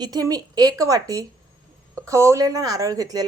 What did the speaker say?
इथे मी एक वाटी खवलेला नारळ घेतलेला.